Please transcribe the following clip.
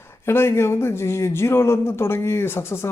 ஏன்னா இங்கே வந்து ஜீரோலேருந்து தொடங்கி சக்ஸஸ்.